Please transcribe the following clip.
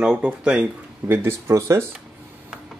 Out of the ink with this process.